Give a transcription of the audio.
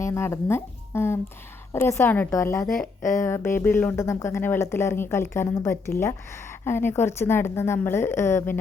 നടന്ന് രസമാണ് കേട്ടോ. അല്ലാതെ ബേബി ഉള്ളതുകൊണ്ട് നമുക്കങ്ങനെ വെള്ളത്തിലിറങ്ങി കളിക്കാനൊന്നും പറ്റില്ല. അങ്ങനെ കുറച്ച് നടന്ന് നമ്മൾ പിന്നെ.